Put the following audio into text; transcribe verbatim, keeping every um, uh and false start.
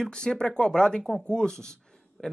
Que sempre é cobrado em concursos.